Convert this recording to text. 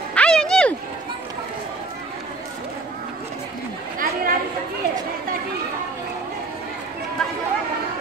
Ayo, Nyil. Lari-lari kecil, kayak tadi.